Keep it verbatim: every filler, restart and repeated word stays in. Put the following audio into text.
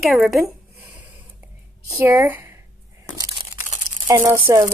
A ribbon here, and also a